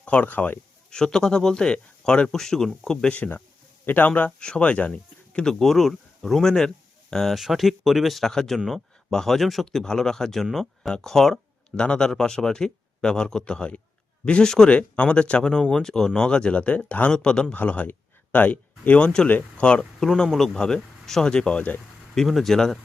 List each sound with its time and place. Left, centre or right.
0.0 s speech: left
0.9 s speech: centre
3.2 s speech: left; by 19.3 s centre
19.3 s speech: left
20.0 s speech: centre